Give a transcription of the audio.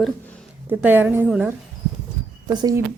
ते तयार नाही होणार. तसंही.